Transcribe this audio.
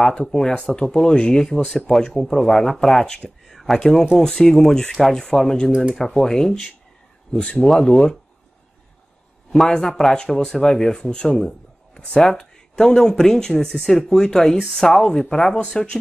Com esta topologia que você pode comprovar na prática. Aqui eu não consigo modificar de forma dinâmica a corrente no simulador, mas na prática você vai ver funcionando, tá certo? Então dê um print nesse circuito aí, salve para você utilizar.